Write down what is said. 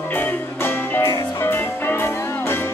Man, it's hard. I know.